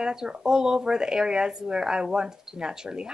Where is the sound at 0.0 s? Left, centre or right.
Centre.